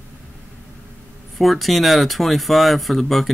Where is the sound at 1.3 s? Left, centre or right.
Centre.